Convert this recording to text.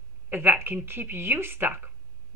that can keep you stuck.